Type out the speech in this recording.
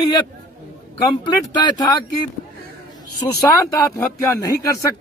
ये कंप्लीट तय था कि सुशांत आत्महत्या नहीं कर सकता।